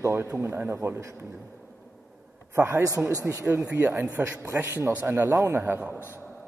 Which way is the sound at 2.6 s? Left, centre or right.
Right.